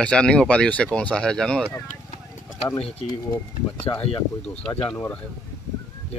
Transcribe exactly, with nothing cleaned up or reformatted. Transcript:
पहचान नहीं हो पा रही उससे कौन सा है जानवर। अब पता नहीं कि वो बच्चा है या कोई दूसरा जानवर है।